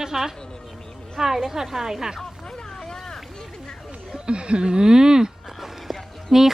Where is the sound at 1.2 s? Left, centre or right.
Centre.